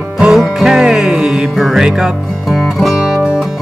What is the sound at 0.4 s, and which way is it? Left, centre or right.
Music, centre.